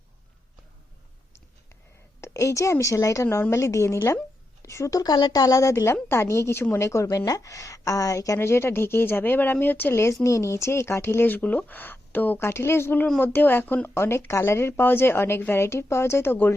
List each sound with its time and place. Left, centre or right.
2.2 s a woman's voice: left
8.4 s a woman's voice: left